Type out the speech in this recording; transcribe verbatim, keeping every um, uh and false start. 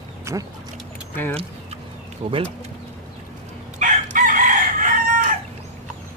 Ha? Ngayon? Tubel?